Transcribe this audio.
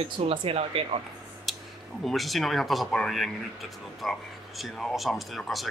Nyt sulla siellä oikein on? No, mun mielestä siinä on ihan tasapainoinen jengi nyt, että siinä on osaamista joka.